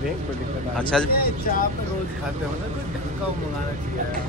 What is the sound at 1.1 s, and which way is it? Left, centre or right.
Speech, left.